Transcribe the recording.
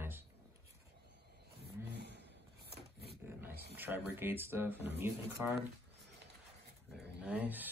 Nice. Alright. Very good. Nice some Tri-Brigade stuff and a mutant card. Very nice.